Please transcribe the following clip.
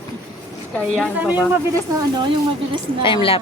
Kaya Kami yung mabilis na ano, yung mabilis na. Time lapse.